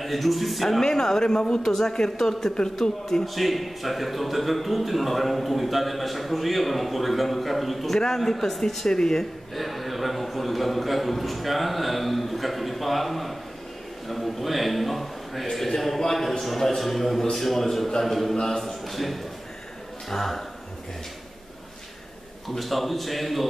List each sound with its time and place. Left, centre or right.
0.0 s a man's voice: centre
0.8 s speech: centre
1.6 s a man's voice: centre
1.9 s a man's voice: left
3.3 s a man's voice: centre
9.6 s a man's voice: centre
18.3 s speech: left
18.6 s a man's voice: centre
22.6 s a man's voice: centre